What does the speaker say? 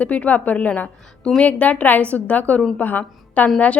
पीठ वापरलं ना, तुम्ही एकदा ट्रायसुद्धा करून पहा. तांदळाच्या.